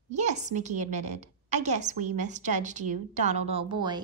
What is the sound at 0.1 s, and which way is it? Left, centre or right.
A woman's voice, centre.